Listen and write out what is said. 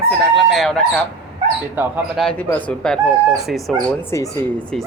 สุนัขและแมวนะครับ ติดต่อเข้ามาได้ที่เบอร์ 08664044